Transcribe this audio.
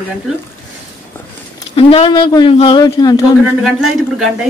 గంటలు. దాని మీద కొంచెం కలర్ వచ్చినట్టు. ఒక 2 గంటలు అయితే ఇప్పుడు గంట.